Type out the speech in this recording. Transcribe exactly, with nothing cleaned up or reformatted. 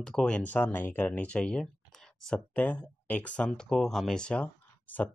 को हिंसा नहीं करनी चाहिए। सत्य, एक संत को हमेशा सत्य।